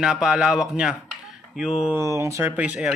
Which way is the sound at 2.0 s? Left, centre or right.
Right.